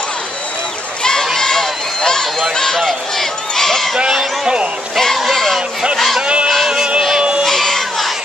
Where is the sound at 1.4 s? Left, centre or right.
Centre.